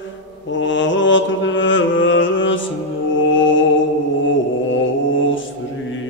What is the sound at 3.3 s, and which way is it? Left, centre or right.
Music, left.